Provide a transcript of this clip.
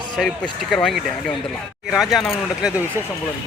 சரி, இப்போ ஸ்டிக்கர் வாங்கிட்டேன், அப்படியே வந்துடலாம். ராஜா இடத்துல ஏதோ விசேஷம் போல இருக்குது.